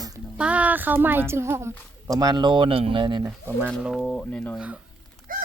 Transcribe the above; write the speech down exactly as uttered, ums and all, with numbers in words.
ป้าเขาใหม่จึงหอม ประมาณโลหนึ่งเลยเนี่ยนะประมาณโลหน่อยๆเนี่ย